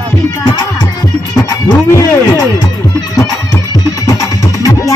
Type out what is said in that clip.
झूमिए।